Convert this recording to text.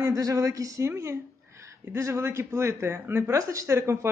Дуже великі сім'ї і дуже великі плити. Не просто 4 комфортні.